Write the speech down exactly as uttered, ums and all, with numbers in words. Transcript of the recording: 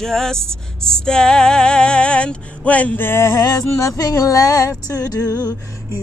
Just stand when there's nothing left to do.